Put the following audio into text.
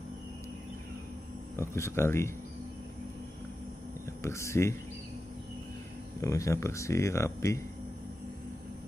Bagus sekali ya, bersih, lumisnya bersih, rapi.